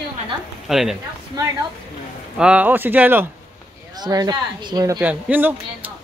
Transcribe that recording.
Yung ano? Alin yan? Smirnoff? Ah, oh, si Jello. Smirnoff, Smirnoff yan. Yun no.